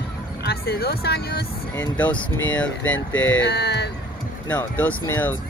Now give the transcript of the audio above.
Hace 2 años. En 2020. No, 2000.